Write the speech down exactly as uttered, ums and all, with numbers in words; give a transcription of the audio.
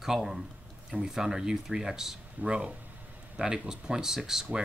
Column, and we found our U three X row. That equals zero point six squared.